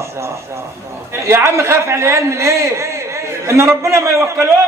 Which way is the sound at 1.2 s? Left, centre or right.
Right.